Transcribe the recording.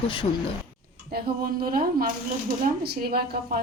খুব সুন্দর। দেখো বন্ধুরা, মাছগুলো ধুলাম, সিলভার কাপ।